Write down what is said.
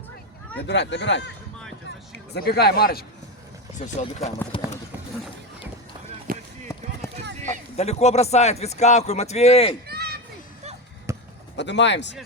Набирать, набирать. Забегай, Марочка. Все, все, отдыхаем, отдыхаем, отдыхаем. Далеко бросает, выскакивай, Матвей. Поднимаемся.